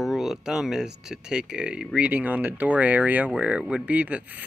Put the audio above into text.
Rule of thumb is to take a reading on the door area where it would be the